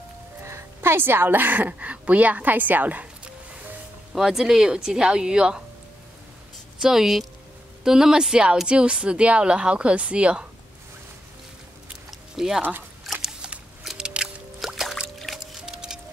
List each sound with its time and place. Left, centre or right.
0.4 s speech: right
4.1 s a woman's voice: centre
6.8 s a woman's voice: centre; by 10.4 s right
12.1 s a sound: centre
13.9 s music: centre
14.6 s music: centre